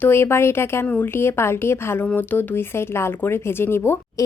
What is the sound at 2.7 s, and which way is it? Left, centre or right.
A woman's voice, left.